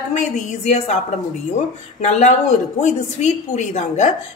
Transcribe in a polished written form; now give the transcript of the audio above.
எல்லாருக்குமே இது ஈஸியாக சாப்பிட முடியும், நல்லாவும் இருக்கும். இது ஸ்வீட் பூரி தாங்க.